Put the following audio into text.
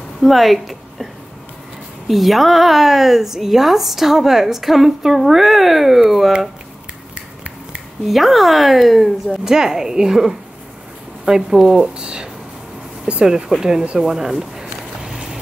Like, yes, yes, Starbucks, come through. Yes. Today, I bought, it's so difficult doing this with one hand.